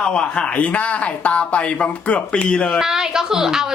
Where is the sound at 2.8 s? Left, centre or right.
Centre.